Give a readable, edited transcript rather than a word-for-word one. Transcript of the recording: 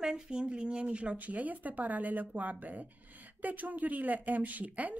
MN fiind linie mijlocie, este paralelă cu AB, deci unghiurile M și N.